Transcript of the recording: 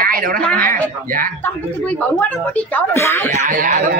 Ai đâu đó ha. Dạ. Trong cái tivi bự quá nó có đi chỗ đâu. Dạ dạ.